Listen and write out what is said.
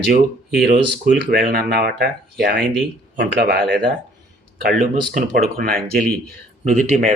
అంజు, ఈరోజు స్కూల్కి వెళ్ళనన్నావట, ఏమైంది? ఒంట్లో బాగాలేదా? కళ్ళు మూసుకుని పడుకున్న అంజలి నుదుటి మీద.